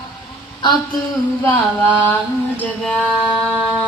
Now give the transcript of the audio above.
အသုဘပါတကား။